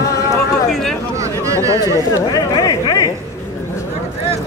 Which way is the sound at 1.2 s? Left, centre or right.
Right.